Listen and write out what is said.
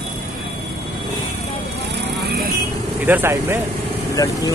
इधर साइड में लड़कियों।